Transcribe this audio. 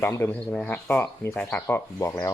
ปั๊มเดิมใช่ไหมฮะก็มีสายถักก็บอกแล้ว